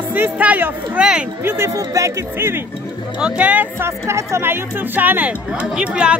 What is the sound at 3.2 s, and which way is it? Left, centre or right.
Speech, centre.